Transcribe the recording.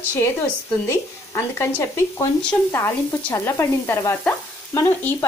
చేదు వస్తుంది. అందుకని చెప్పి కొంచెం తాలింపు చల్లబడిన తర్వాత మనం ఈ